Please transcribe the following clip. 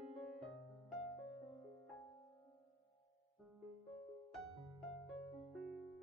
(no speech)